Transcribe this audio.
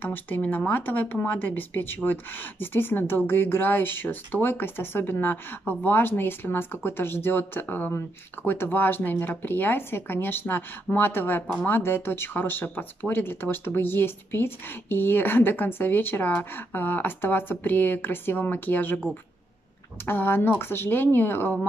Потому что именно матовые помады обеспечивают действительно долгоиграющую стойкость. Особенно важно, если у нас какой-то ждет какое-то важное мероприятие. Конечно, матовая помада — это очень хорошее подспорье для того, чтобы есть, пить и до конца вечера оставаться при красивом макияже губ. Но, к сожалению,